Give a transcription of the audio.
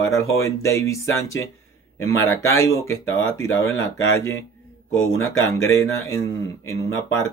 Al joven David Sánchez en Maracaibo, que estaba tirado en la calle con una cangrena en una parte.